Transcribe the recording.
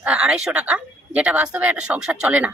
250 টাকা, যেটা বাস্তবে একটা সংসার চলে না।